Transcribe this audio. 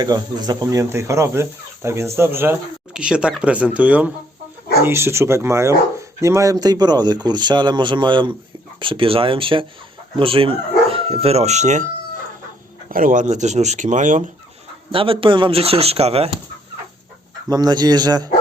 Już zapomniałem tej choroby, tak więc dobrze. Czubki się tak prezentują. Mniejszy czubek mają. Nie mają tej brody, kurczę, ale może mają, przypierzają się. Może im wyrośnie. Ale ładne też nóżki mają. Nawet powiem wam, że ciężkawe. Mam nadzieję, że...